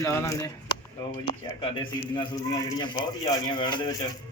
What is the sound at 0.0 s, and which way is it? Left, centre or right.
Speech, centre.